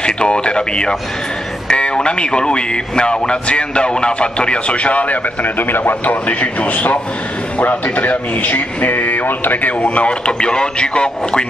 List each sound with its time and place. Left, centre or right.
0.0 s speech: left